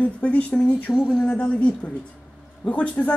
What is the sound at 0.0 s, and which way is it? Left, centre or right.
Speech, left.